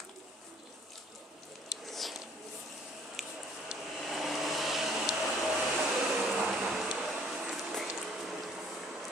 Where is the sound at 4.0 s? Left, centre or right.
Centre.